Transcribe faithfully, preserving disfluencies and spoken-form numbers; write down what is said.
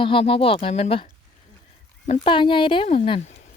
หอมเขาบอกไงมันบ่ มันป่าใหญ่เด้เมืองนั่น